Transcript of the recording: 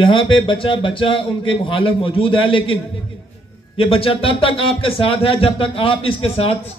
यहाँ पे बच्चा बच्चा उनके मुखालिफ मौजूद है, लेकिन ये बच्चा तब तक आपके साथ है जब तक आप इसके साथ।